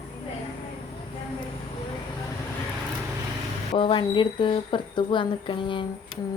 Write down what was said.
അപ്പോൾ വണ്ടി എടുത്ത് പുറത്ത് പോകാൻ നിൽക്കണ ഞാൻ.